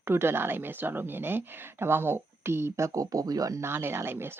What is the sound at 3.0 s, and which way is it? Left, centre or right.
Speech, right.